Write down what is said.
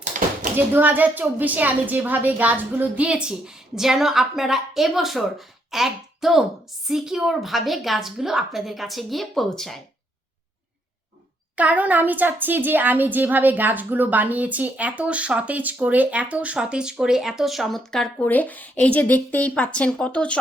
যে 2024-এ আমি যেভাবে গাছগুলো দিয়েছি, যেন আপনারা এবছর একদম সিকিওরভাবে গাছগুলো আপনাদের কাছে গিয়ে পৌঁছায়। কারণ আমি চাচ্ছি যে আমি যেভাবে গাছগুলো বানিয়েছি এত সতেজ করে, এত সতেজ করে, এত চমৎকার করে, এই যে দেখতেই পাচ্ছেন কত।